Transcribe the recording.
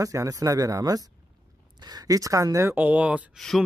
Ya'ni sinab beramiz. Hech qanday ovoz, shum.